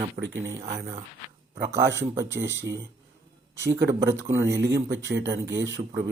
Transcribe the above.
అయినప్పటికీ ఆయన ప్రకాశింపచేసి చీకటి బ్రతుకులను వెలిగింప చేయడానికి యేసు ప్రభు.